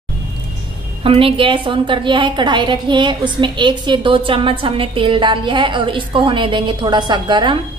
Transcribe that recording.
हमने gas on कर लिया है, कढ़ाई रख ली है, उसमें 1 से 2 चम्मच हमने तेल डाल लिया है और इसको होने देंगे थोड़ा सा गर्म।